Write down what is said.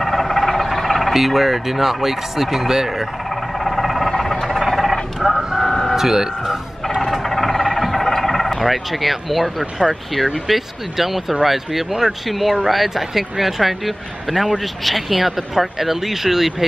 Beware, do not wake sleeping bear. Too late. All right, checking out more of their park here. We've basically done with the rides. We have one or two more rides I think we're gonna try and do, but now we're just checking out the park at a leisurely pace.